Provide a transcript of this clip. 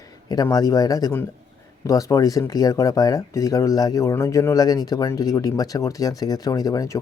এটা মাদি পায়রা, দেখুন 10 পাওয়ার রিসেন্ট ক্লিয়ার করা পায়রা। যদি কারোর লাগে ওড়ানোর জন্য লাগে নিতে পারেন, যদি কেউ ডিম বাচ্চা করতে চান সেক্ষেত্রেও নিতে পারেন। চোখ।